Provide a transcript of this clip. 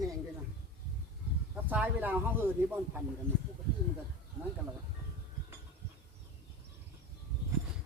แหงเลยนะ กับซ้ายเวลาเฮาเฮินนี่บ่อนพันกันนะปกติมันก็นั่นกันแล้ว